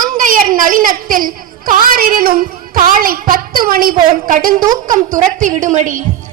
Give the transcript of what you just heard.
மங்கையர் நளினத்தில் காரிருளும் காலை 10 மணி போல் கடுந்தூக்கம் துரத்தி விடுமடி.